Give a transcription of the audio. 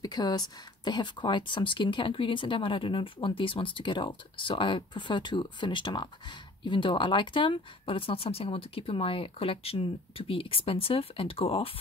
Because they have quite some skincare ingredients in them and I do not want these ones to get old. So I prefer to finish them up, even though I like them, but it's not something I want to keep in my collection to be expensive and go off.